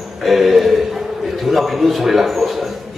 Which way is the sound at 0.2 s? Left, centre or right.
Centre.